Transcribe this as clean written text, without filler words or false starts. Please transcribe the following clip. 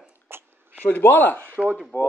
Show de bola? Show de bola.